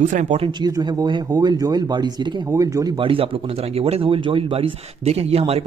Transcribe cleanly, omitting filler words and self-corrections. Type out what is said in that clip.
दूसरा इंपॉर्टेंट चीज जो है वो है होवेल जोएल बॉडीज। ये देखें, होवेल जोली बॉडीज आप लोग को नजर आएंगे। What is Howell Jolly bodies? देखें, ये हमारे